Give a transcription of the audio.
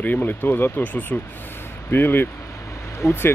Primili to zato što su bili ucijenjeni.